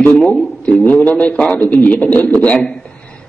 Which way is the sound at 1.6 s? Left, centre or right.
Left.